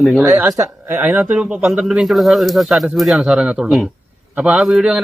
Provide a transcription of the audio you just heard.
അതിനകത്തൊരു 12 മിനിറ്റുള്ള ഒരു status video ആണ് സാർ അതിനകത്തുള്ളത്. അപ്പൊ ആ വീഡിയോ അങ്ങനെ.